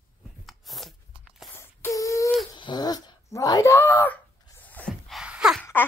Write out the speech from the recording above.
Ryder!